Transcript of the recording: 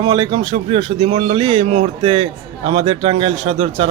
আসসালামু আলাইকুম সুপ্রিয় সুধী মণ্ডলী, এই মুহূর্তে আমাদের টাঙ্গাইল সদর 4।